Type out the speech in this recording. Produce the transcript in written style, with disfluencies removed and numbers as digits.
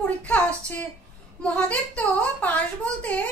পরীক্ষা আসছে, মহাদেব তো পাশ বলতে।